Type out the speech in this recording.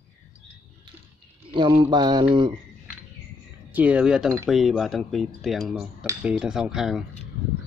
ខ្ញុំបានជាវាទាំងពីរបាទទាំងពីរផ្ទាំងមកទាំងពីរទាំងសងខាង។